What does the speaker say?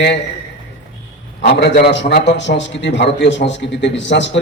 আমরা যারা সনাতন সংস্কৃতি, ভারতীয় সংস্কৃতিতে বিশ্বাস করি।